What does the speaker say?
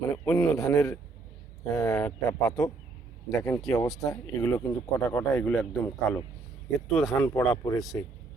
মানে অন্য ধানের একটা পাতো। দেখেন কি অবস্থা, এগুলো কিন্তু কটা কটা, এগুলো একদম কালো। এত ধান পড়া পড়েছে।